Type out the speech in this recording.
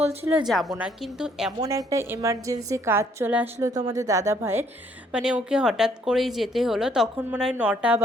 বলছিল যাব না, কিন্তু এমন একটা এমার্জেন্সি কাজ চলে আসলো তোমাদের দাদা ভাইয়ের, মানে ওকে হঠাৎ করেই যেতে হলো। তখন মনে হয় 9টা।